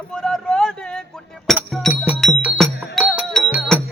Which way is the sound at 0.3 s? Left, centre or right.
Centre.